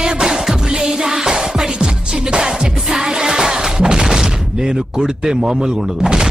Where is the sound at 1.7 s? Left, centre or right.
Right.